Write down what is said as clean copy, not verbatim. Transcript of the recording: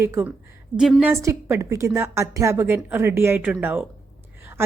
Gymnastic പഠിപ്പിക്കുന്ന അധ്യാപകൻ റെഡിയായിട്ടുണ്ടാവും.